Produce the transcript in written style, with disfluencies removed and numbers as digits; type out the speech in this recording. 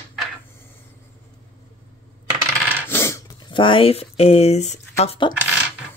5 is alphabet.